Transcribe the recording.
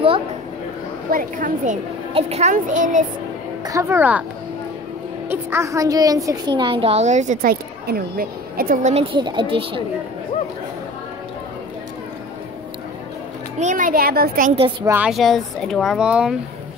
Look what it comes in. It comes in this cover up. It's $169. It's like it's a limited edition. Me and my dad both think this Rajah's adorable.